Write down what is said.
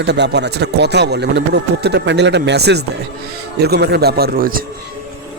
একটা ব্যাপার আছে, একটা কথা বলে, মানে পুরো প্রত্যেকটা প্যান্ডেল একটা মেসেজ দেয়, এরকম একটা ব্যাপার রয়েছে।